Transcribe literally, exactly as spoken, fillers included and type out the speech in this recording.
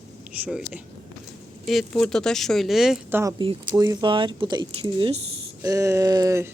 Şöyle. Evet, burada da şöyle daha büyük boyu var. Bu da iki yüz. Ee,